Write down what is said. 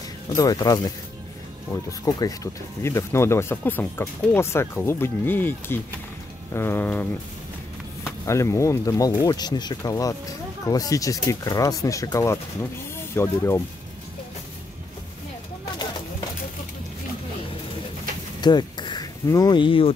Ну, давай вот разных. Ой, тут сколько их тут видов. Ну, давай со вкусом кокоса, клубники, альмонда, молочный шоколад, классический красный шоколад. Ну, все берем. Так, ну и вот.